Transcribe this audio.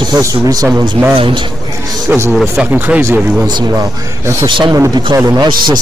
Supposed to read someone's mind goes a little fucking crazy every once in a while. And for someone to be called a narcissist.